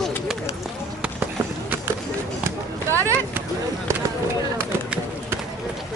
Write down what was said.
Got it?